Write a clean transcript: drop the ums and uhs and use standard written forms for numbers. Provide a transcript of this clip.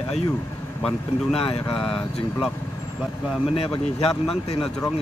Aïu ban pynduna ïa ka jingblock. Bad ba mynne ba ngi hiar nangtei na jrong.